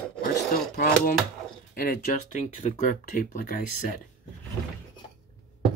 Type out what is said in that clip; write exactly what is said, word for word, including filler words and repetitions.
are still a problem, and adjusting to the grip tape like I said.